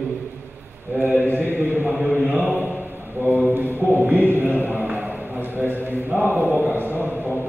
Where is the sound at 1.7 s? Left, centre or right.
Right.